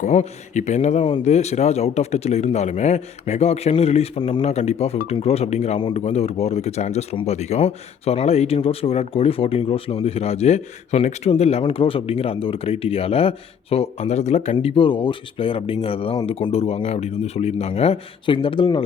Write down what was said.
இப்போ என்ன தான் வந்து சிராஜ் அவுட் ஆஃப் டச்சில் இருந்தாலுமே mega action release பண்ணோம்னா கண்டிப்பாக 15 க்ரோர்ஸ் அப்படிங்கிற அமௌண்ட்டுக்கு வந்து அவர் போகிறதுக்கு சான்சஸ் ரொம்ப அதிகம். ஸோ அதனால் 18 க்ரோர்ஸில் விராட் கோலி, 14 க்ரோர்ஸில் வந்து சிராஜ். ஸோ நெக்ஸ்ட் வந்து 11 க்ரோர்ஸ் அப்படிங்கிற அந்த ஒரு க்ரைட்டீரியாவில் ஸோ அந்த இடத்துல கண்டிப்பாக ஒரு ஓவர்சீஸ் பிளேயர் அப்படிங்கிறத தான் வந்து கொண்டு வருவாங்க அப்படின்னு வந்து சொல்லியிருந்தாங்க. ஸோ இந்த இடத்துல நான்